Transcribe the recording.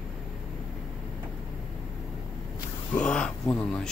А, вон она.